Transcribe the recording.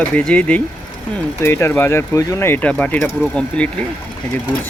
ভেজেই দিই। তো এটার বাজার প্রয়োজন না, এটা বাটিটা পুরো কমপ্লিটলি এই যে গুড়।